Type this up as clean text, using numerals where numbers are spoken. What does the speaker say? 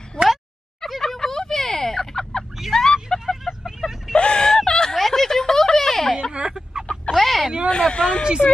What did you move it? When did you move it? Me and her. When? When you were on the phone, she